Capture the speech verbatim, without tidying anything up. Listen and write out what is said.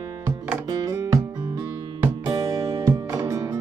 (no speech)